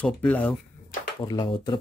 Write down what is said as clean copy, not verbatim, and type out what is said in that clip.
Soplado por la otra.